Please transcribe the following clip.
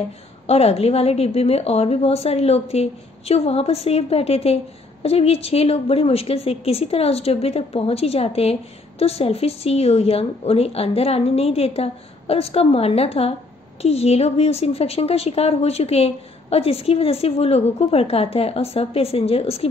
और अगले वाले डिब्बे में और भी बहुत सारे लोग थे जो वहाँ पर सेफ बैठे थे। और जब ये 6 लोग बड़ी मुश्किल से किसी तरह उस डब्बे तक पहुँच ही जाते हैं तो selfish CEO young उन्हें अंदर आने नहीं देता और उसका मानना था कि ये लोग भी उस इन्फेक्शन का शिकार हो चुके हैं और जिसकी वजह से वो लोगों को भड़काता है और सब पैसेंजर उसकी।